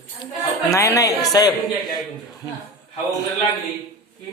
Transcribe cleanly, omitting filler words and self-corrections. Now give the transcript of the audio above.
नाही नाही साहेब. ऐकून घ्या की, ऐकून घ्या. हवा वगैरे लागली की.